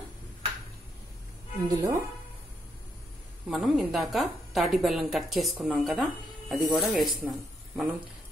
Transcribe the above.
ఇందులో మనం ఇందాక తాటి బెల్లం కట్ చేసుకున్నాం కదా, అది కూడా వేస్తున్నాను. మనం.